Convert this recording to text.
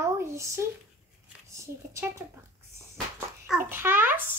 You see the chatterbox. It has.